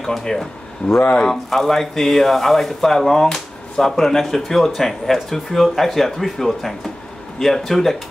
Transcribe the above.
On here. Right. I like to fly long, so I put an extra fuel tank. It has two fuel. Actually, I have three fuel tanks. You have two that